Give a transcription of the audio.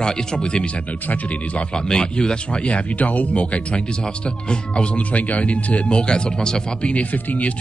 Right, the trouble with him, he's had no tragedy in his life like me. Like you, that's right, yeah. Have you dole? Moorgate train disaster. I was on the train going into Moorgate. I thought to myself, I've been here 15 years.